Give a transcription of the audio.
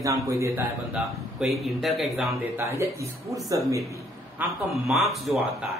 Exam कोई देता है बंदा, कोई इंटर का एग्जाम देता है या स्कूल सब में भी आपका मार्क्स जो आता है।